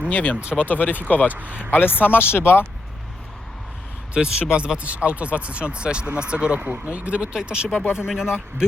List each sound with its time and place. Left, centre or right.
0.1 s speech: left
1.3 s speech: right
2.0 s speech: left
4.1 s speech: right
6.7 s speech: right
7.3 s speech: centre